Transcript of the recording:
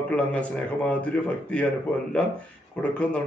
അങ്ങ് സ്നേഹമാധുര്യ ഭക്തി അനുഭവം എല്ലാം കൊടുക്കുന്നുണ്ട്.